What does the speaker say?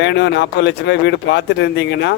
வேணும், 40 லட்ச ரூபாய் வீடு பார்த்துட்டு இருந்தீங்கன்னா.